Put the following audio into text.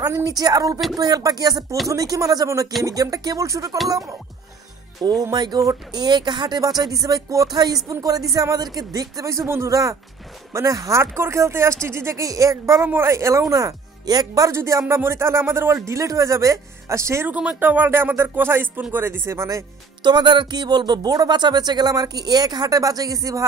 পানির নিচে আর অল্প একটু হেল্প বাকি আছে। প্রথমে কি মারা যাবো নাকি? আমি গেমটা কেবল শুরু করলাম। ও মাই গড, এক হাটে বাঁচাই দিছে ভাই, কোথায় স্পুন করে দিছে আমাদেরকে, দেখতে পাইছো বন্ধুরা? মানে হার্ডকোর খেলতে আসছি, যে জায়গায় একবারও মরা এলাও না। একবার যদি আমরা মরি তাহলে আমাদের ওয়ার্ল্ড ডিলিট হয়ে যাবে, আর সেইরকম একটা ওয়ার্ল্ডে আমাদের কোথায় স্পুন করে দিছে। মানে তোমাদের আর কি বলবো, বড় বাঁচা বেঁচে গেলাম আর কি, এক হাটে বাঁচে গেছি ভাই।